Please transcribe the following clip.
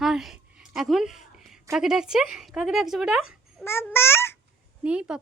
আর এখন কাকে ডাকছে? কাকে ডাকছে বেটা? বাবা। নেই।